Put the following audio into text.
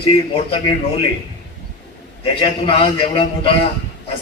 मुहूर्तमेढ रोवली, त्याच्यातून आज एवढा मोठा.